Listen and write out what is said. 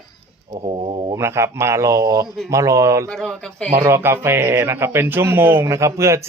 โอ้โหนะครับ มารอ มารอกาแฟ มารอกาแฟนะครับ เป็นชั่วโมงนะครับ เพื่อ